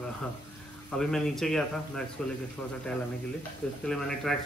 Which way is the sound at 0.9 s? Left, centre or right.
Centre.